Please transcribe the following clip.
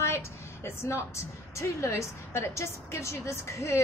It's not too loose, but it just gives you this curve.